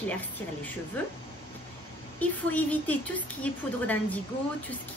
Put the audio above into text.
Éclaircir les cheveux. Il faut éviter tout ce qui est poudre d'indigo, tout ce qui